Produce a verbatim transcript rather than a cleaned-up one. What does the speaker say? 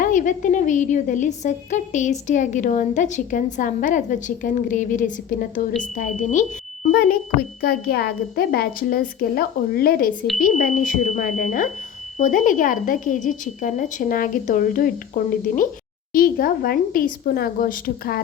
ಇವತ್ತಿನ ವಿಡಿಯೋದಲ್ಲಿ ಸಖತ್ ಟೇಸ್ಟಿಯಾಗಿರುವಂಥ ಚಿಕನ್ ಸಾಂಬಾರ್ ಅಥವಾ ಚಿಕನ್ ಗ್ರೇವಿ ರೆಸಿಪಿನ ತೋರಿಸ್ತಾ ಇದ್ದೀನಿ. ತುಂಬಾ ಕ್ವಿಕ್ಕಾಗಿ ಆಗುತ್ತೆ, ಬ್ಯಾಚುಲರ್ಸ್ಗೆಲ್ಲ ಒಳ್ಳೆ ರೆಸಿಪಿ. ಬನ್ನಿ ಶುರು ಮಾಡೋಣ. ಮೊದಲಿಗೆ ಅರ್ಧ ಕೆ ಜಿ ಚಿಕನ್ನ ಚೆನ್ನಾಗಿ ತೊಳೆದು ಇಟ್ಕೊಂಡಿದ್ದೀನಿ. ಈಗ one tea spoon ಆಗುವಷ್ಟು ಖಾರ.